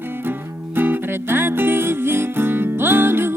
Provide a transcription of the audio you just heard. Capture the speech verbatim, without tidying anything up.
Ридати від болю.